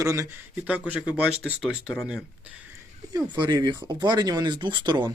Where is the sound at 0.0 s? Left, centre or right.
Right.